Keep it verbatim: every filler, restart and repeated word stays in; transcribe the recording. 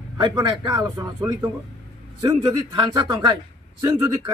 Haiphano একটা আলোচনা চলি tongo। Chwng jodi thansa tongkhai, chwng jodi।